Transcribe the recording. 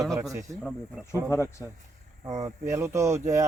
ફરક છે. ઘણો બધો ફરક. શું ફરક છે? પેલું તો જે.